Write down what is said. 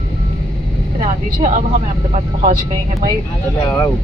ध्यान दीजिए, अब हम अहमदाबाद पहुंच गए हैं। એટલે હવે.